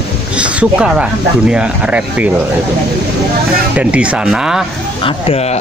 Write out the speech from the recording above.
Sukalah dunia reptil itu. Dan di sana ada.